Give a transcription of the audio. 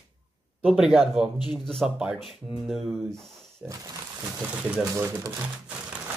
Muito obrigado, vó. Muito gentil da sua parte. Nossa. Tem tanta coisa boa aqui.